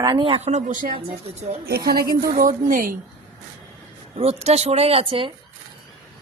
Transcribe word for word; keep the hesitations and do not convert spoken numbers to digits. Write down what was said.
রানী এখনো বসে আছে। এখানে কিন্তু রোদ নেই, রোদটা সরে গেছে।